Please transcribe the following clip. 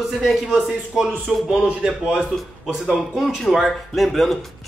Você vem aqui, você escolhe o seu bônus de depósito, você dá um continuar, lembrando que